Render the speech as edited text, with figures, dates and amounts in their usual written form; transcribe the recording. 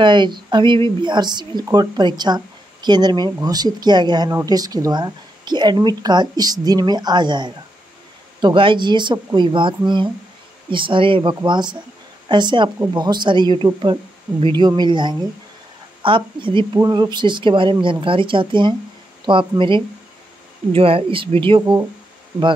Guys, अभी भी Bihar civil court परीक्षा केंद्र में घोषित किया गया है नोटिस के द्वारा कि एडमिट कार्ड इस दिन में आ जाएगा। तो गाइस, ये सब कोई बात नहीं है, ये सारे बकवास है। ऐसे आपको बहुत सारे यूट्यूब पर वीडियो मिल जाएंगे। आप यदि पूर्ण रूप से इसके बारे में जानकारी चाहते हैं तो आप मेरे जो है इस वीडियो को।